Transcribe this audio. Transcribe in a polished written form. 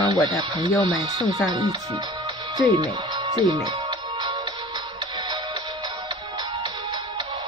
我的朋友们送上一曲《最美最美》。